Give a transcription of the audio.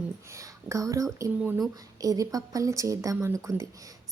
Gaurav, ఇమ్మును ఎర్రిపప్పల్ని చేద్దామనుకుంది.